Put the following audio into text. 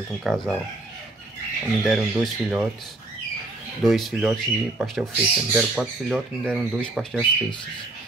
Um casal. Me deram dois filhotes. Dois filhotes de pastel face. Me deram quatro filhotes, me deram dois pastel faces.